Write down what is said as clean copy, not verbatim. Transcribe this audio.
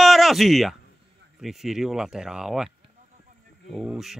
Ozia. Preferiu o lateral, ó. Poxa.